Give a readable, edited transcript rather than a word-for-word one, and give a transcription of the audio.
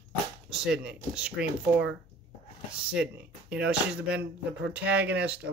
Sidney. Scream 4, Sidney. You know, she's been the protagonist of